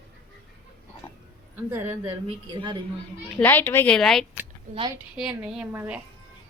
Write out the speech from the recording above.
અંદર અંદર મૂકી સારું ન. લાઈટ વહી ગઈ, લાઈટ. લાઈટ હે નહીં અમારે.